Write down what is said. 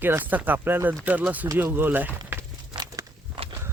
रस्ता कापल्यानंतरला सूर्य उगवलाय.